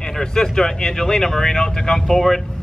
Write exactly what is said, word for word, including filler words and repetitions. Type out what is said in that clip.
And her sister, Angelina Marino, to come forward.